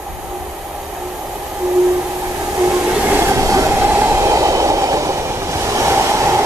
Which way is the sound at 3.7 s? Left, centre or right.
Right.